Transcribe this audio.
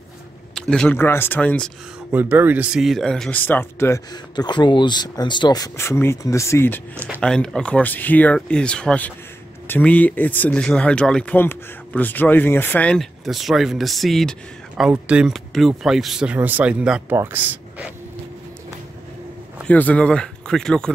Little grass tines will bury the seed and it'll stop the crows and stuff from eating the seed. And of course here is what, to me, it's a little hydraulic pump, but it's driving a fan that's driving the seed out the blue pipes that are inside in that box. Here's another quick look at